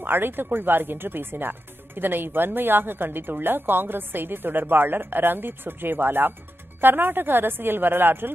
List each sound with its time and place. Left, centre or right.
0.0 s speech: right